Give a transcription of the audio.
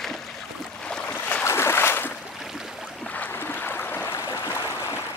(no speech)